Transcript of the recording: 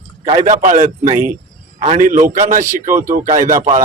कायदा पाळत नाही आणि लोकांना शिकवतो कायदा पाळा.